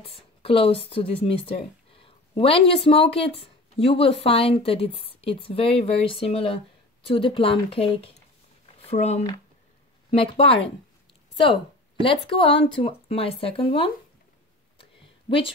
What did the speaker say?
Close to this Mister. When you smoke it, you will find that it's very, very similar to the plum cake from Macbaren. So let's go on to my second one, which